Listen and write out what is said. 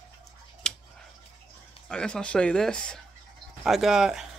I guess I'll show you this. I got